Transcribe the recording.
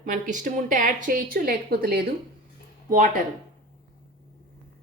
మనకి ఇష్టం ఉంటే యాడ్ చేయొచ్చు, లేకపోతే లేదు. వాటర్.